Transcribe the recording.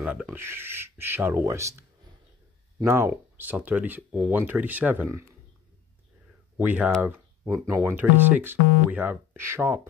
Shallowest. Now, 137, we have, no, 136, we have sharp.